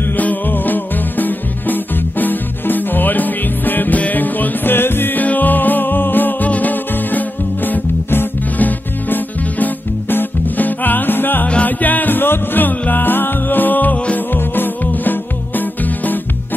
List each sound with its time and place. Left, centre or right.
0.2 s music: left
5.2 s music: left
11.4 s music: left